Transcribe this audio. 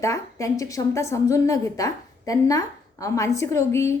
त्यांची क्षमता समजून न घेता त्यांना मानसिक रोगी.